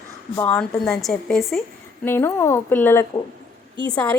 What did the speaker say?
బాగుంటుందని చెప్పేసి నేను పిల్లలకు ఈసారి.